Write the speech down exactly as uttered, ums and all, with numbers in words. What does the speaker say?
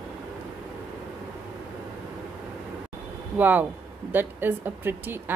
Wow, that is a pretty.